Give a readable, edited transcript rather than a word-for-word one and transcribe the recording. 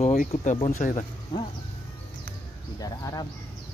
Oh, ikut ta bonsai ta. Nah, di daerah Arab.